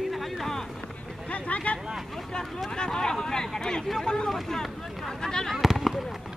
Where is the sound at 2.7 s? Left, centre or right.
Centre.